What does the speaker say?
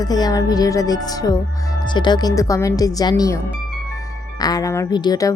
থেকে আমার ভিডিওটা দেখছো সেটাও কিন্তু কমেন্টে জানিও। আর আমার ভিডিওটা।